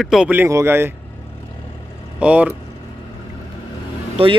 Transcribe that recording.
Top link हो गया ये। और तो ये।